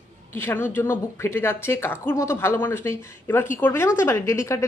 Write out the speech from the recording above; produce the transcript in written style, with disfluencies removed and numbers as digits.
কিষাণুর জন্য বুক ফেটে যাচ্ছে, কাকুর মতো ভালো মানুষ নেই। এবার কি করবে জানো তো, এবারে ডেলিকার।